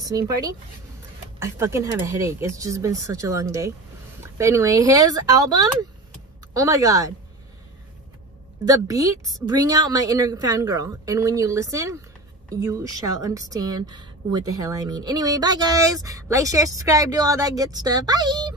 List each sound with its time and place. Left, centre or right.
1.4 s a woman's voice: centre
8.6 s a woman's voice: centre